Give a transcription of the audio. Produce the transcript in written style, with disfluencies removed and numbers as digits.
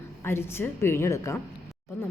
അരിച്ച് പിഴിഞ്ഞെടുക്കാം. അപ്പം.